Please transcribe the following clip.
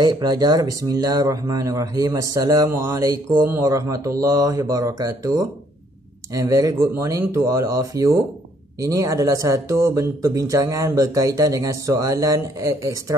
Baik pelajar, bismillahirrahmanirrahim. Assalamualaikum warahmatullahi wabarakatuh. And very good morning to all of you. Ini adalah satu perbincangan berkaitan dengan soalan ekstra.